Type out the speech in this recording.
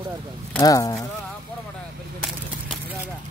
ஆ. போட மாட்டாங்க பெரிய பெரிய மூட்டை.